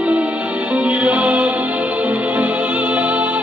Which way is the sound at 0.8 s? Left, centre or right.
Right.